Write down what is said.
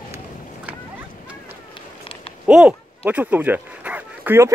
오! 맞췄어, 이제. 그 옆에.